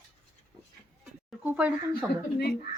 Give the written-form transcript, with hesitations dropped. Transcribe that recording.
સરખું પડ્યું હતું ને ખબર.